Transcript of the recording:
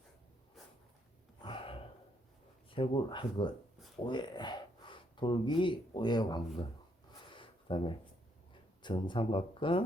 쇄골 하근, 오해 돌기, 오해 완근, 그 다음에 전삼각근.